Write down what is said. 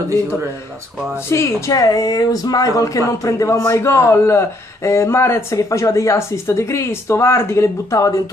Dentro. La squadra. Sì, c'è Schmeichel che non prendeva mai gol, Mahrez che faceva degli assist di Cristo, Vardy che le buttava dentro.